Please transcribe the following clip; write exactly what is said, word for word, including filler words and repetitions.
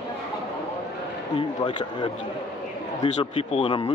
You, like, uh, these are people in a movie.